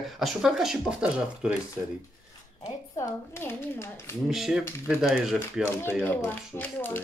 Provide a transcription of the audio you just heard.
A szufelka się powtarza w której serii? Co? Nie, nie ma. Mi się wydaje, że w piątej albo w szóstej.